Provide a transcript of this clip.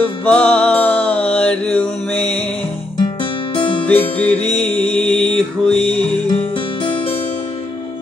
बार में बिगड़ी हुई।